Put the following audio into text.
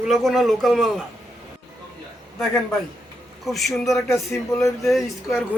এগুলো কোনো লোকাল মাল না। দেখেন ভাই, খুব সুন্দর একটা সিম্পলের যে স্কোয়ার।